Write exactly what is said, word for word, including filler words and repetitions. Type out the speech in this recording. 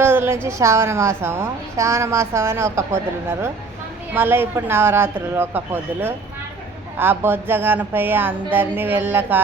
రోజుల నుంచి శ్రావణ మాసము, శ్రావణ మాసం అని ఒక పొద్దులు ఉన్నారు. మళ్ళీ ఇప్పుడు నవరాత్రులు ఒక పొద్దులు. ఆ బొజ్జ గణపయ్య అందరినీ వెళ్ళ.